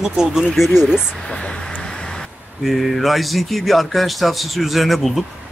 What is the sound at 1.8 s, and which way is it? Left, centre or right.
Vehicle, centre.